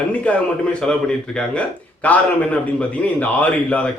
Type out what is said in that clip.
தண்ணிக்காக மட்டுமே செலவு பண்ணிட்டு இருக்காங்க. காரணம் என்ன அப்படின்னு பார்த்தீங்கன்னா இந்த ஆறு இல்லாத.